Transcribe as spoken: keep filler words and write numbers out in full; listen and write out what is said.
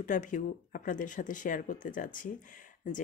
View আপনাদের সাথে share করতে যাচ্ছি যে।